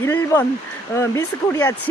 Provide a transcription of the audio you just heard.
일본 미스코리아.